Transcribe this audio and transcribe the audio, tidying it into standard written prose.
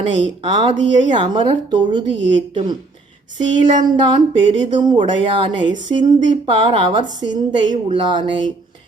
ஆதியை அமரர் தொழுது ஏத்தும் சீலந்தான் பெரிதும் உடையானை சிந்திப்பார் அவர் சிந்தை உளானை.